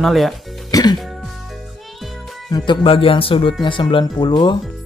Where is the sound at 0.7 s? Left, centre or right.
Centre.